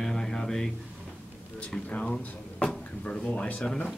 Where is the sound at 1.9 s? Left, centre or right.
Left.